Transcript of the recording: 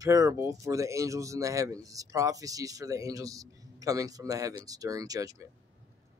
Parable for the angels in the heavens. It's prophecies for the angels coming from the heavens during judgment.